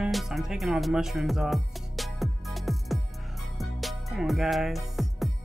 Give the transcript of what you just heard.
So I'm taking all the mushrooms off. Come on, guys.